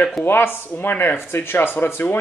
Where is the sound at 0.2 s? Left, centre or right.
Left.